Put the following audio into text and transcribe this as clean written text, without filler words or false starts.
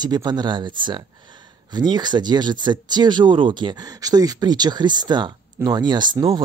Тебе понравятся. В них содержатся те же уроки, что и в притчах Христа, но они основаны.